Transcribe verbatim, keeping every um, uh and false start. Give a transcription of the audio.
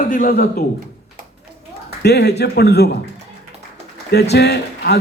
दिला जातो ते ह्याचे पणजोबा, त्याचे.